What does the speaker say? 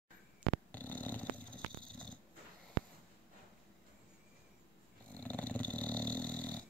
(no speech)